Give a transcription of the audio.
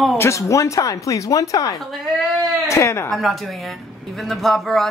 Just one time, please, one time. Alex. Tana. I'm not doing it. Even the paparazzi.